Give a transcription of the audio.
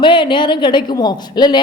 நேரம் கிடைக்குமோ, இல்லை.